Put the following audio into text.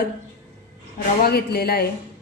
रवा घेतलेला आहे.